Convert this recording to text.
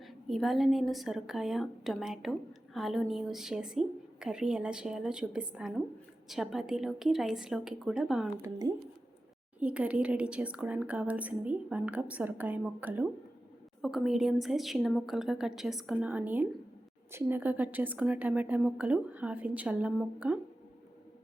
ఇవాళ నేను సొరకాయ, టొమాటో, ఆలూని యూజ్ చేసి కర్రీ ఎలా చేయాలో చూపిస్తాను. చపాతీలోకి, రైస్లోకి కూడా బాగుంటుంది. ఈ కర్రీ రెడీ చేసుకోవడానికి కావాల్సినవి 1 కప్ సొరకాయ ముక్కలు, ఒక మీడియం సైజ్ చిన్న ముక్కలుగా కట్ చేసుకున్న ఆనియన్, చిన్నగా కట్ చేసుకున్న టమాటా ముక్కలు, హాఫ్ ఇంచ్ అల్లం ముక్క.